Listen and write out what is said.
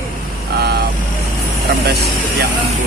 Rembes yang